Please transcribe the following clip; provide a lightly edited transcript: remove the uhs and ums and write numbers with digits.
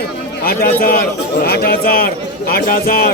8000, 8000, 8000।